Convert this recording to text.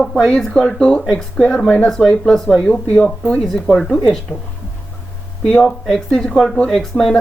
Y is equal to x square minus y plus y, p of 2 is equal to ಎಷ್ಟು? P of x is equal to x minus.